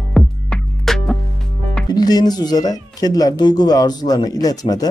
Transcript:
Bildiğiniz üzere kediler duygu ve arzularını iletmede